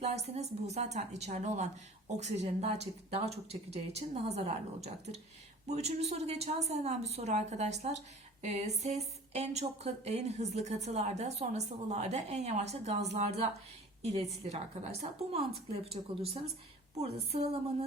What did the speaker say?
Eklerseniz bu zaten içeride olan oksijeni daha çok çekeceği için daha zararlı olacaktır. Bu üçüncü soru geçen seneden bir soru arkadaşlar. Ses en hızlı katılarda, sonra sıvılarda, en yavaş da gazlarda iletilir arkadaşlar. Bu mantıkla yapacak olursanız burada sıralamanız.